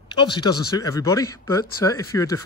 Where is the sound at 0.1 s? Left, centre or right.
Centre.